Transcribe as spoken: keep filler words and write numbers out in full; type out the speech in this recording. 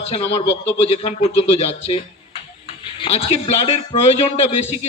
পাচ্ছেন আমার বক্তব্য যেখান পর্যন্ত যাচ্ছে। আজকে ব্লাডের প্রয়োজনটা বেশি।